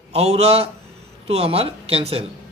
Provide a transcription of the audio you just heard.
ঔৰাটো আমাৰ কেঞ্চেল।